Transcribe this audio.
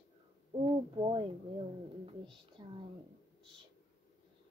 Oh boy, will we wish change.